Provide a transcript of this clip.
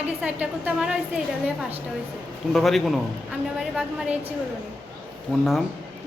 আগে চারটা কুত্তা মারা হয়েছে, এটা হলে পাঁচটা হয়েছে। তোমরা বাড়ি কোনো? আমরা বাড়ি বাগমারা এসেছি কলোনি। তোমার নাম?